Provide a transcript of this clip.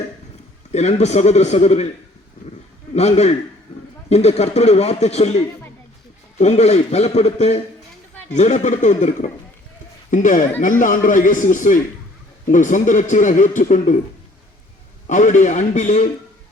என் அன்பு சகோதர சகோதரி, நாங்கள் இந்த கர்த்தருடைய வார்த்தை சொல்லி உங்களை பலப்படுத்த திடப்படுத்த வந்திருக்கிறோம். இந்த நல்ல ஆண்டவராக இயேசு கிறிஸ்துவை உங்கள் சொந்த ரட்சகராக ஏற்றுக்கொண்டு அவருடைய அன்பிலே.